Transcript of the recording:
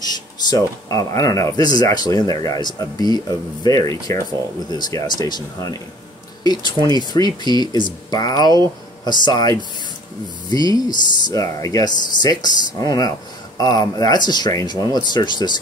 So, I don't know if this is actually in there, guys. Be very careful with this gas station honey. 823P is Baohoside V, I guess 6? I don't know. That's a strange one. Let's search this.